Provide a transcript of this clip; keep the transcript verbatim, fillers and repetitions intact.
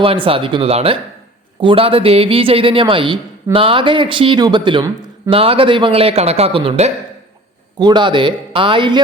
സാധിക്കുന്നതാണ്. കൂടാതെ ദേവീ ചൈതന്യമായി നാഗയക്ഷി രൂപത്തിലും നാഗദൈവങ്ങളെ കണക്കാക്കുന്നുണ്ട്. കൂടാതെ ആയില്യ.